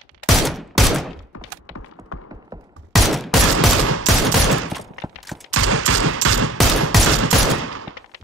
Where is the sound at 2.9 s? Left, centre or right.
Centre.